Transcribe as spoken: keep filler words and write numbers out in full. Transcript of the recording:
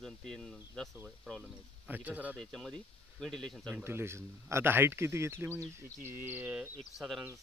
तीन जास्त प्रॉब्लेम आहे. अच्छा. कसं राहतं याच्यामध्ये व्हेंटिलेशन चांगलं राहतं. व्हेंटिलेशन. आता हाईट किती घेतली मग याची? याची एक साधारण.